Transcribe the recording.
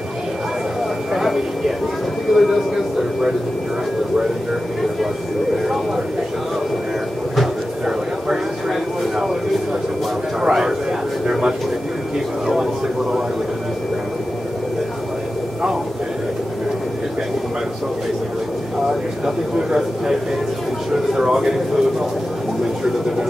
These particular Discus, they're bred in Germany. They're bred to Maryland, there. They're like aquarium strains. They're not like the universal wild counterparts. Right. They're much more, if you can keep a little cichlid alive, like an Instagram. Oh, okay. You just gotta keep them by themselves, basically. There's nothing too aggressive tank mates. Ensure that they're all getting food. We'll make sure that they're